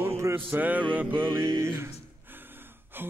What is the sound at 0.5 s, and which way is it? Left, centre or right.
Music, right.